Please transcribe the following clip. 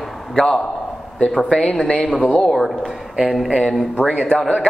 God. They profane the name of the Lord and bring it down.